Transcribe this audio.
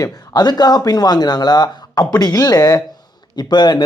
அதுக்காக பின்வாங்கினாங்களா? அப்படி இல்லை. இப்ப.